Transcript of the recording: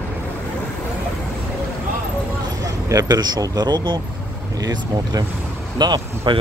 Я перешел дорогу и смотрим. Да,